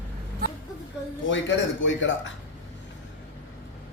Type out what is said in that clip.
കോഴിക്കട, ഇത് കോഴിക്കട.